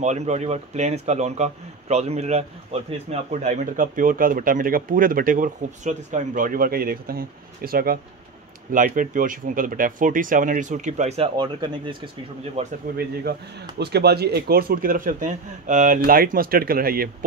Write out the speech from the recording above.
Small embroidery work, plane इसका lawn का trouser मिल रहा है। और फिर इसमें आपको 2.5 मीटर का प्योर का दुपट्टा मिलेगा। पूरे दुपट्टे के ऊपर खूबसूरत इसका एम्ब्रॉयडरी वर्क है, ये देख सकते हैं। इस तरह का light weight pure chiffon का दुपट्टा है। 4700 सूट की प्राइस है। ऑर्डर करने के लिए इसके स्क्रीनशॉट मुझे व्हाट्सएप पर भेजिएगा। उसके बाद जी एक और सूट की तरफ चलते हैं। Light mustard colour है ये।